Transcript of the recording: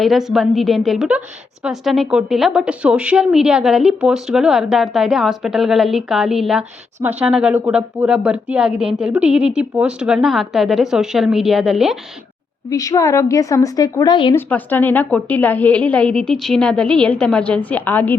Virus ಬಂದಿದೆ ಅಂತ ಹೇಳ್ಬಿಟ್ಟು ಸ್ಪಷ್ಟನೆ ಕೊಟ್ಟಿಲ್ಲ. ಬಟ್ ಸೋಷಿಯಲ್ ಮೀಡಿಯಾಗಳಲ್ಲಿ ಪೋಸ್ಟ್ಗಳು ಹರಿದಾಡ್ತಾ ಇದೆ. ಹಾಸ್ಪಿಟಲ್ಗಳಲ್ಲಿ ಖಾಲಿ ಇಲ್ಲ, ಸ್ಮಶಾನಗಳು ಕೂಡ ಪೂರ ಭರ್ತಿಯಾಗಿದೆ ಅಂತ ಹೇಳ್ಬಿಟ್ಟು ಈ ರೀತಿ ಪೋಸ್ಟ್ಗಳನ್ನ ಹಾಕ್ತಾ ಇದ್ದಾರೆ ಸೋಷಿಯಲ್ ಮೀಡಿಯಾದಲ್ಲಿ. ವಿಶ್ವ ಆರೋಗ್ಯ ಸಂಸ್ಥೆ ಕೂಡ ಏನು ಸ್ಪಷ್ಟನೆನ ಕೊಟ್ಟಿಲ್ಲ, ಹೇಳಿಲ್ಲ ಈ ರೀತಿ ಚೀನಾದಲ್ಲಿ ಹೆಲ್ತ್ ಎಮರ್ಜೆನ್ಸಿ ಆಗಿದೆ.